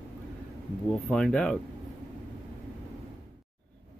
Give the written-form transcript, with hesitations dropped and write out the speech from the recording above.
We'll find out.